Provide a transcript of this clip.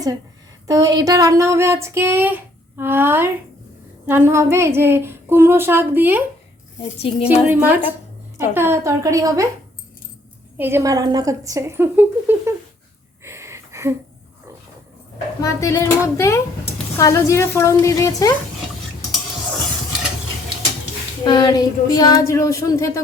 তো এটা রান্না হবে আজকে। আর রান্না হবে এই যে কুমড়ো শাক দিয়ে চিংড়ি মাছ একটা তরকারি হবে। এই যে মা রান্না করছে। মা তেলের মধ্যে কালো জিরে ফোড়ন দিয়ে দিয়েছে, আর এই পেঁয়াজ রসুন থেতো।